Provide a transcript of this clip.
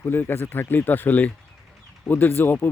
ফুলের কাছে থাকলেই তো আসলে ওদের যে।